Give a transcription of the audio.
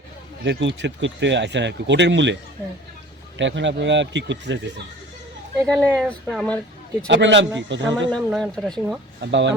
এদেরকে উচ্ছেদ করতে আইছেন আর কি কোর্টের মূলে। হ্যাঁ। তা এখন আপনারা কি করতে চাইতেছেন? এখানে আমার কিছু আপনার নাম কি প্রথমত? আমার নাম নয়নতারা সিংহ। আর বাবার?